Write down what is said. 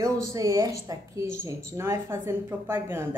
Eu usei esta aqui, gente, não é fazendo propaganda.